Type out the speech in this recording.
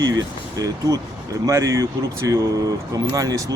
Києві, тут мерією корупцію в комунальній службі.